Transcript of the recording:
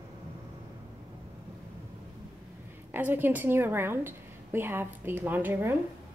As we continue around, we have the laundry room.